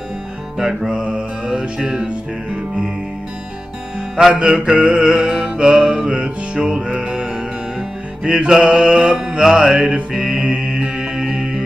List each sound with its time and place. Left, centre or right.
0.6 s music: centre
4.3 s music: right
9.4 s music: centre
9.8 s music: right